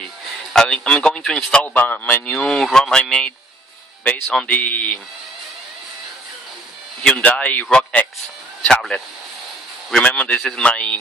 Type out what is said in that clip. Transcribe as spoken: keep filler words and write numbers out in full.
I'm going to install my new ROM I made based on the Hyundai R O K X tablet. Remember, this is my